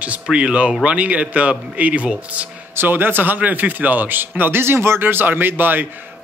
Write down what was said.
Is pretty low, running at 80 volts. So that's $150. Now these inverters are made by